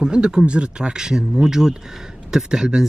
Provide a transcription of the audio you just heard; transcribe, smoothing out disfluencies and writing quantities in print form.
عندكم زر traction موجود، تفتح البنزين.